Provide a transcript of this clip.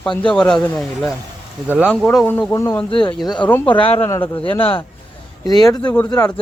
பஞ்சம் வராதுன்னு வைங்களேன். இதெல்லாம் கூட ஒன்றுக்கு ஒன்று வந்து இது ரொம்ப ரேராக நடக்கிறது. ஏன்னா இதை எடுத்து கொடுத்துட்டு அடுத்த.